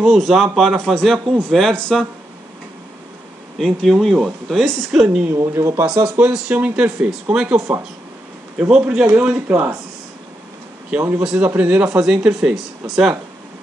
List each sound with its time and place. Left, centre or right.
0.0 s speech: centre
3.5 s speech: centre
5.3 s speech: right
6.0 s a man's voice: centre
8.5 s speech: centre
10.9 s a man's voice: right; by 13.1 s centre